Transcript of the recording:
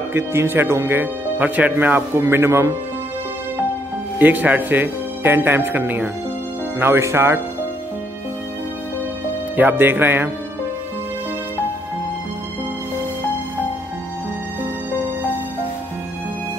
आपके 3 सेट होंगे। हर सेट में आपको मिनिमम एक साइड से 10 टाइम्स करनी है। Now start. ये आप देख रहे हैं।